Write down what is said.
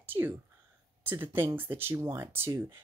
You to the things that you want to